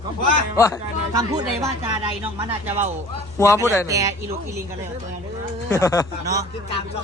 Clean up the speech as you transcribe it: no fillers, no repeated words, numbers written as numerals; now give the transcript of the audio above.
ว้าย คำพูดใดว่าจาใดน้องมันอาจจะเว้า หัวผู้ใดนี่ แต่อีลูกอีลิงกันเลยแต่เด้อเนาะ ติดตามช่อง